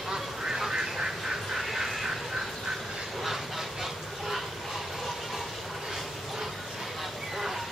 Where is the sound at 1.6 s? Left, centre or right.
Centre.